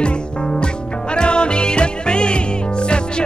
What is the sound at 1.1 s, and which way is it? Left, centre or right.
Music, left.